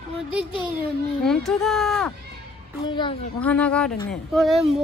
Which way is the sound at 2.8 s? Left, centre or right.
Centre.